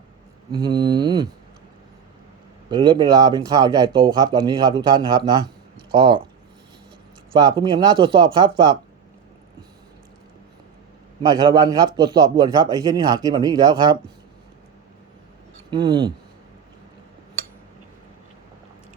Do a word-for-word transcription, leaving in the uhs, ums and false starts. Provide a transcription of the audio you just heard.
อือหือ เป็นเรื่องเป็นราวเป็นข่าวใหญ่โตครับ ตอนนี้ครับทุกท่านครับนะ ก็ ฝากผู้มีอำนาจตรวจสอบครับ ฝาก ใหม่คารวันครับ ตรวจสอบด่วนครับไอ้เหี้ยนี่หากินแบบนี้อีกแล้วครับ อืม